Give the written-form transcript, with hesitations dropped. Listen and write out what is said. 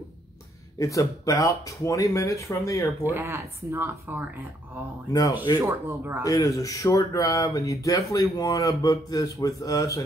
It's about 20 minutes from the airport. Yeah, it's not far at all. It's no, a short little drive. It is a short drive, and you definitely want to book this with us.